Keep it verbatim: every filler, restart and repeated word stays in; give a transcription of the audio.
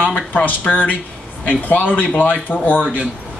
Prosperity and quality of life for Oregon.